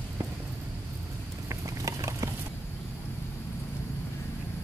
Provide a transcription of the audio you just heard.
(no speech)